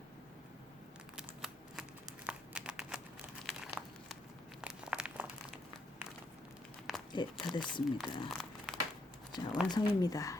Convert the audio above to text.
네, 다 됐습니다. 자, 완성입니다.